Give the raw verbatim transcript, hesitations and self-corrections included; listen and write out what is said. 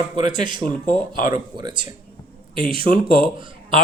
করেছে? শুল্ক আরোপ করেছে। এই শুল্ক।